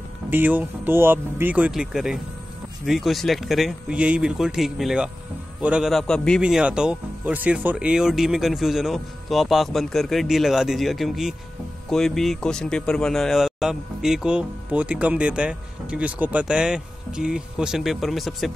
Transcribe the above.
D हो तो आप बी को ही क्लिक करें, बी को सिलेक्ट करें, तो यही बिल्कुल ठीक मिलेगा। और अगर आपका बी भी नहीं आता हो और सिर्फ और ए और डी में कन्फ्यूज़न हो तो आप आंख बंद कर कर डी लगा दीजिएगा, क्योंकि कोई भी क्वेश्चन पेपर बनाने वाला ए को बहुत ही कम देता है, क्योंकि उसको पता है कि क्वेश्चन पेपर में सबसे